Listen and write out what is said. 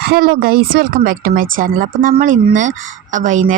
Hello guys, welcome back to my channel. അപ്പോൾ നമ്മൾ ഇന്ന് വൈകുന്നേരം